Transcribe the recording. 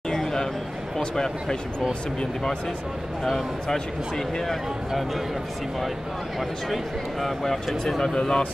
New Foursquare application for Symbian devices. So as you can see here, you can see my history, where I've checked in over the last